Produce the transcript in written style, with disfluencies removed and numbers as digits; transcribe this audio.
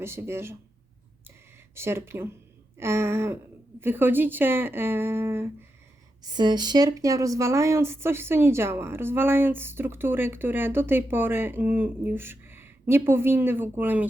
Się wieża w sierpniu. Wychodzicie z sierpnia, rozwalając coś, co nie działa, rozwalając struktury, które do tej pory już nie powinny w ogóle mieć.